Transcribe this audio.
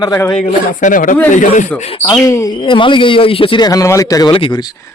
দেখা হয়ে গেল মাঝখানে হঠাৎ করে এখানে। আমি এই মালিক, এই চিড়িয়াখানার মালিকটাকে বলে কি করিস?